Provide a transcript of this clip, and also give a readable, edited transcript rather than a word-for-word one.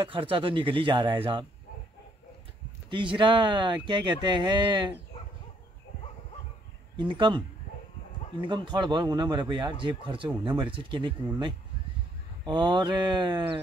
खर्चा तो निकल ही जा रहा है साहब। तीसरा क्या कहते हैं, इनकम थोड़ा बहुत होना मरे यार, जेब खर्च होना मरे के नहीं कौन नहीं। और।